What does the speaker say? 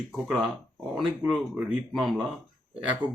শিক্ষকরা অনেকগুলো রিট মামলা একক।